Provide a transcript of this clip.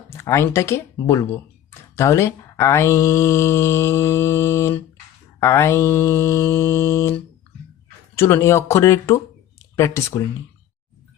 আইনটাকে বলবো। তাহলে আইন, আইন। চলুন এই অক্ষরের একটু প্র্যাকটিস করে নিই।